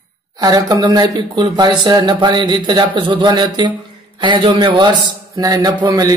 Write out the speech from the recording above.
આ રકમ તમને આપી. કુલ પારિશ્રમિક નફાની રીતે જ આપણે શોધવાની હતી. અહીંયા જો મેં વર્ષ અને નફો મેં લીધો.